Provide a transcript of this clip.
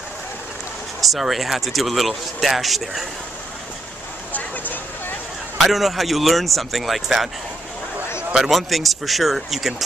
Sorry, I had to do a little dash there. I don't know how you learn something like that, but one thing's for sure, you can